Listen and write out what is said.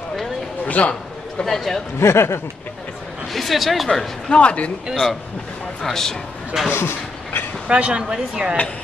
Really? Rajon. Is that a joke? He said change first. No, I didn't. It was Oh. Oh, shit. Rajon, what is your